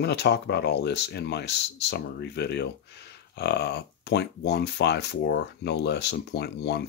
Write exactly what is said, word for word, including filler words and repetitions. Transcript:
I'm gonna talk about all this in my summary video. Uh, zero point one five four, no less than zero point one.